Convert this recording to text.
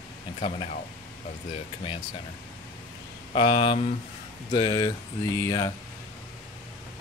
and coming out of the command center. The